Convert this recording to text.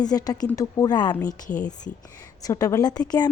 কলিজাটা কিন্তু পুরা আমি খেয়েছি ছোটবেলা থেকে।